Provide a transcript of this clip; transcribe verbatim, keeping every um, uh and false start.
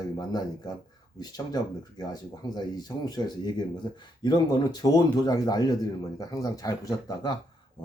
만나니까 우리 시청자분들 그렇게 하시고 항상 이 성육쇼에서 얘기하는 것은 이런 거는 좋은 도자기도 알려드리는 거니까 항상 잘 보셨다가.